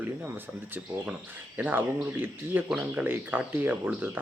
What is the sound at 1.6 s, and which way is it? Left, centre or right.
Speech, right.